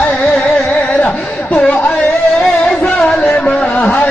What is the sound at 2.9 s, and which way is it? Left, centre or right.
Music, centre.